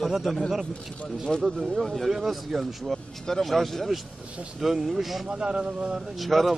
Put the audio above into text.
Yukarıda dönüyorlar bu Yukarıda dönüyor, buraya nasıl gelmiş bu? Çıkaramayınca. Şaşırtmış, dönmüş, Normalde arabalarda çıkaramaz.